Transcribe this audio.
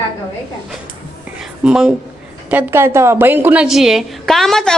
मग त्यात काय तेव्हा बहीण कुणाची आहे? कामाच.